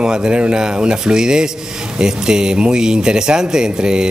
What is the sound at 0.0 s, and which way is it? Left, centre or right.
Speech, right.